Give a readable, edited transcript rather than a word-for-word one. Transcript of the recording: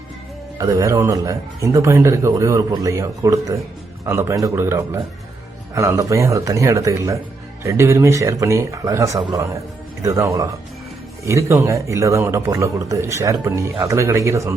அது வேற ஒன்றும் இல்லை, இந்த பையன்கிட்ட இருக்க ஒரே ஒரு பொருளையும் கொடுத்து அந்த பையன்கிட்ட கொடுக்குறாப்புல. ஆனால் அந்த பையன் அதை தனியாக எடுத்துக்கல, ரெண்டு பேருமே ஷேர் பண்ணி அழகாக சாப்பிடுவாங்க. இதுதான் உலகம். இருக்கவங்க இல்லாதவங்ககிட்ட பொருளை கொடுத்து ஷேர் பண்ணி அதில் கிடைக்கிற சந்தோஷம்.